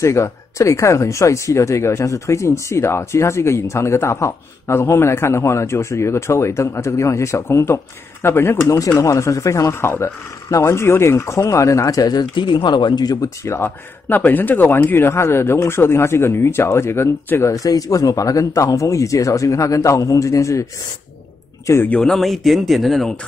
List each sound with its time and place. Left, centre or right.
0.0 s speech: left
21.7 s speech: left
22.0 s speech: centre